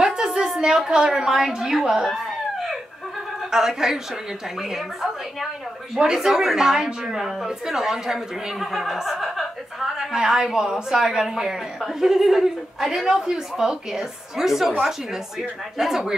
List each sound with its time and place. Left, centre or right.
0.0 s a sound: centre
0.8 s a woman's voice: centre
10.1 s speech: centre